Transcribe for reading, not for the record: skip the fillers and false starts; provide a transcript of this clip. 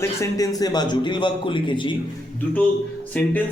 সেন্টেন্সে বা জটিল বাক্য লিখেছি, দুটো সেন্টেন্স।